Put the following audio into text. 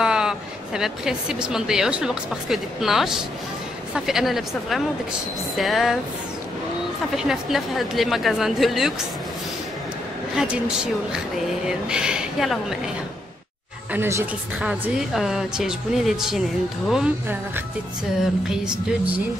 زعما pressée باش ما نضيعوش الوقت parce que دي 12. صافي أنا لابسه vraiment داكشي بزاف. صافي حنا فتنا في هاد les magasins de luxe، غادي نمشيو للآخرين. يلا معايا. أنا جيت لسترادي، تيعجبوني les jeans عندهم. خديت مقيس deux jeans.